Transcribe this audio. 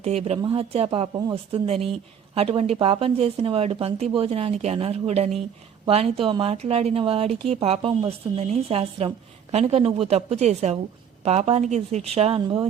బ్రహ్మహత్యా పాపం వస్తుందని, అటువంటి పాపం చేసిన వాడు పంక్తి భోజనానికి అనర్హుడని, వానితో మాట్లాడిన వాడికి పాపం వస్తుందని శాస్త్రం. కనుక నువ్వు తప్పు చేశావు. పాపానికి శిక్ష.